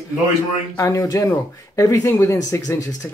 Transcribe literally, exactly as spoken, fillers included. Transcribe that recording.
Noise Marines. And your general. Everything within six inches takes.